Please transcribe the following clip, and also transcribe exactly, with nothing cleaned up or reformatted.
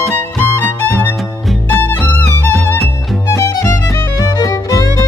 (no speech)